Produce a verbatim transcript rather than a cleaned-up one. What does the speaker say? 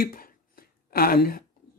And